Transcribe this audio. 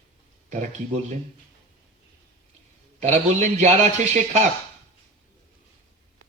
তারা কি বললেন? তারা বললেন, যার আছে সে খাক।